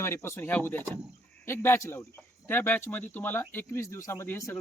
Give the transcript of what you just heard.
जानेवारीपासून ह्या उद्याच्या एक बॅच लावली. त्या बॅचमध्ये तुम्हाला 21 दिवसामध्ये हे सगळं.